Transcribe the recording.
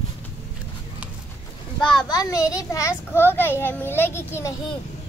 बाबा मेरी भैंस खो गई है, मिलेगी कि नहीं?